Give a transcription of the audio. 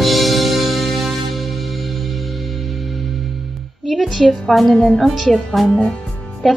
Liebe Tierfreundinnen und Tierfreunde, der